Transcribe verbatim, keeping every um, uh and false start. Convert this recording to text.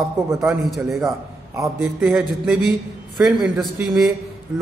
आपको पता नहीं चलेगा। आप देखते हैं जितने भी फिल्म इंडस्ट्री में।